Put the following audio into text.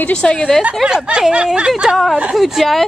Need to show you this. There's a big dog who just